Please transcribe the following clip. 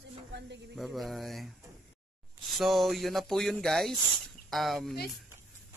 Bye-bye. So, yun na po yun, guys.